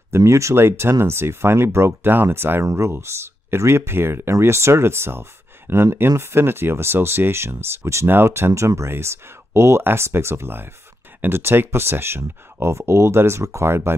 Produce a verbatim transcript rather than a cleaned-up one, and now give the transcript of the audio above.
The mutual aid tendency finally broke down its iron rules. It reappeared and reasserted itself in an infinity of associations which now tend to embrace all aspects of life and to take possession of all that is required by.